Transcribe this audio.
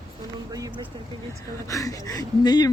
Sonunda 25 dakika geç kalarak geldim. Ne?